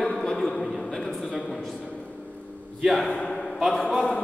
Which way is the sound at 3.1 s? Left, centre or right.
Left.